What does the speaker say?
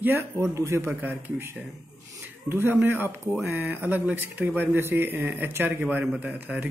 या और दूसरे प्रकार की विषय है। दूसरा, हमने आपको अलग अलग सेक्टर के बारे में, जैसे HR के बारे में बताया था।